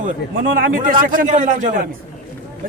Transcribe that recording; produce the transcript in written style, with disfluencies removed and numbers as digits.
म्हणून आम्ही ते सेक्शन पण लावलेलं आम्ही.